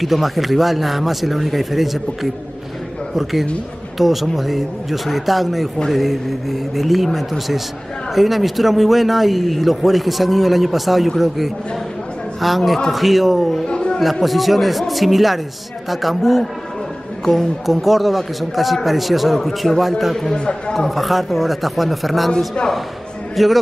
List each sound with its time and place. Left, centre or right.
0.0 s a man's voice: centre
13.7 s a sound: left
14.2 s a man's voice: centre
17.2 s speech: centre
17.6 s a man's voice: centre
20.3 s speech: left
20.9 s a man's voice: centre
23.3 s a man's voice: centre